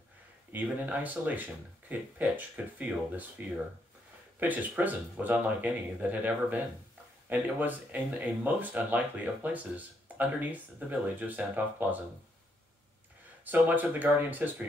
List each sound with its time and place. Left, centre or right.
0.5 s speech: right
4.4 s speech: right
13.5 s speech: right